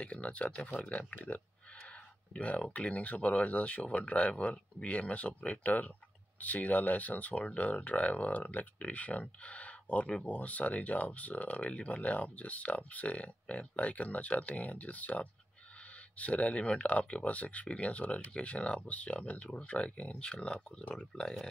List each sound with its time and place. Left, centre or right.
0.0 s speech: left